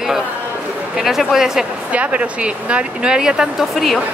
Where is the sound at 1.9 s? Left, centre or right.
Right.